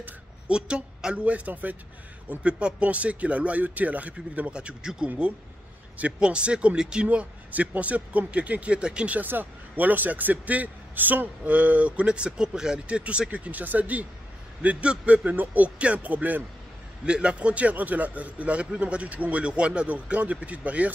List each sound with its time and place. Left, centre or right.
0.5 s a man's voice: centre
4.5 s a man's voice: centre
6.1 s a man's voice: centre
9.1 s speech: right
11.4 s a man's voice: right
15.2 s speech: right
17.0 s a man's voice: centre